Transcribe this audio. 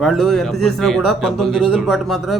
వాళ్ళు ఎంత చేసినా కూడా 19 రోజుల పాటు మాత్రమే.